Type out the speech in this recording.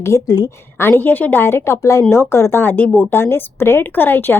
घेतली आणि ही अशी डायरेक्ट अप्लाय न करता आधी बोटाने स्प्रेड करायची.